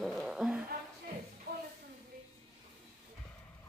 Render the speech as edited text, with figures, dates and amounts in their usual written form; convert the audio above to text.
Am ce? Spală-ți.